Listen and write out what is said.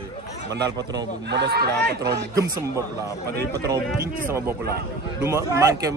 Man daal patron bu modeste la, patron bu gëm sama bopp la, patron bu giñ ci sama bopp la, du ma manqué.